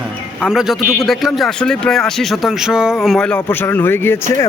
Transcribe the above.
আমরা যতটুকু দেখলাম যে আসলে প্রায় 80% ময়লা অপসারণ হয়ে গিয়েছে।